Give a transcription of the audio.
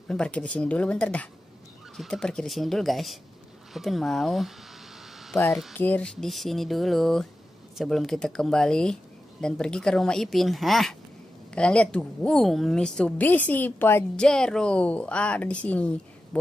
Ipin parkir di sini dulu bentar dah. Kita parkir di sini dulu guys. Ipin mau parkir di sini dulu sebelum kita kembali dan pergi ke rumah Ipin. Hah, kalian lihat tuh, wow, Mitsubishi Pajero ada di sini.